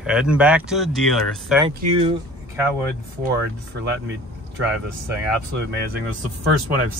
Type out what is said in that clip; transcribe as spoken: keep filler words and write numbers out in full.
Heading back to the dealer. Thank you, Catwood Ford, for letting me drive this thing. Absolutely amazing. This is the first one I've